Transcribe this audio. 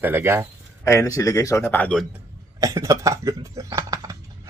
Talaga. Ayan na sila guys, oh, napagod. Ayan, napagod.